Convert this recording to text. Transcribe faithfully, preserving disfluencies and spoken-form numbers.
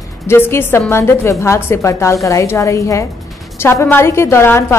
जिसकी संबंधित विभाग से पड़ताल कराई जा रही है। छापेमारी के दौरान।